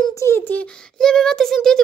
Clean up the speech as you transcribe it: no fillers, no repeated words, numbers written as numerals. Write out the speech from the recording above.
Sentiti? Li avevate sentiti?